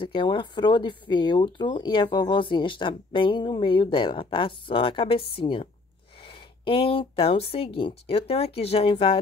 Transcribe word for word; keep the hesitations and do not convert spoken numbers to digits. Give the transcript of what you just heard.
Aqui é uma flor de feltro e a vovozinha está bem no meio dela, tá? Só a cabecinha. Então, é o seguinte, eu tenho aqui já em vários.